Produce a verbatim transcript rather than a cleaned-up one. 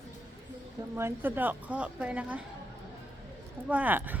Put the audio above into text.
ก็เหมือนสะเดาะเคราะห์ไปนะคะ เพราะว่า